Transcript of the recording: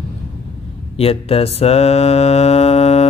Yatasaalun.